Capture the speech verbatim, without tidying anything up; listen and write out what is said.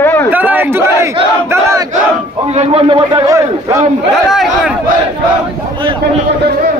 দাদা একটুখানি, দাদা অভিষেক বন্দ্যোপাধ্যায় welcome. দাদা একটুখানি।